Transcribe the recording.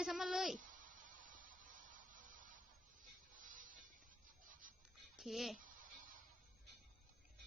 ใส่มันเลย โอเค